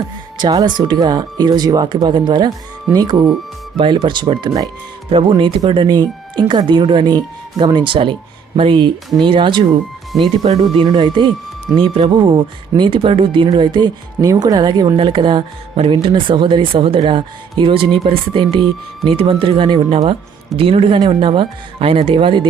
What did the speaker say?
చాలా సూటిగా ఈరోజు ఈ వాక్య భాగం ద్వారా నీకు బయలుపరచబడుతున్నాయి. ప్రభు నీతిపరుడని ఇంకా దీనుడు అని గమనించాలి. మరి నీ రాజు నీతిపరుడు దీనుడు అయితే, నీ ప్రభువు నీతిపరుడు దీనుడు అయితే నీవు కూడా అలాగే ఉండాలి కదా. మరి వింటున్న సహోదరి సహోదరా, ఈరోజు నీ పరిస్థితి ఏంటి? నీతిమంతుడిగానే ఉన్నావా? దీనుడిగానే ఉన్నావా? ఆయన దేవాది